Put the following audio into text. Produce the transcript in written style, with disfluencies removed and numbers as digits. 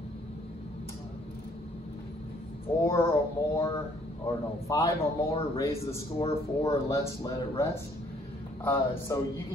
Four or more, or no, five or more, raise the score. Four or less, let it rest. So you can.